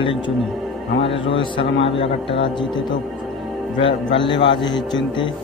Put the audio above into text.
चुनी। हमारे रोहित शर्मा भी अगर टॉस जीते तो बल्लेबाजी ही चुनते।